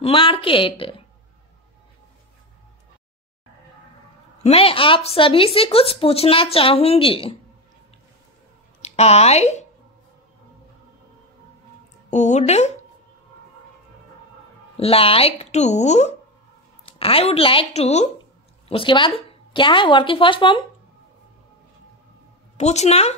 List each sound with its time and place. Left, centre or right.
0.0 s speech: left
4.4 s speech: left
8.8 s speech: left
12.1 s speech: left
14.8 s speech: left
22.6 s speech: left